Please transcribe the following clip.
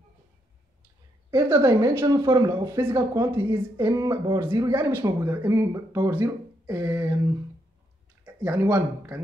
If the dimensional formula of physical quantity is m power 0، يعني مش موجودة m power 0، يعني 1 كان.